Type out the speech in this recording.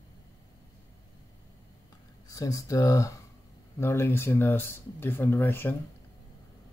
Since the knurling is in a different direction.